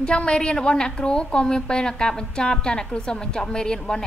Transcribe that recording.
អញ្ចឹងមេរៀនរបស់អ្នកគ្រូក៏មានពេលក្នុងការបញ្ចប់ចាអ្នកគ្រូសូមបញ្ចប់មេរៀនរបស់អ្នក។